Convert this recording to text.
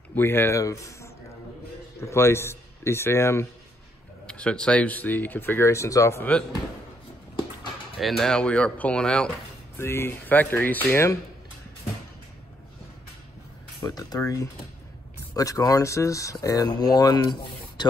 We have replaced ECM, so it saves the configurations off of it. And now we are pulling out the factory ECM with the three electrical harnesses and one.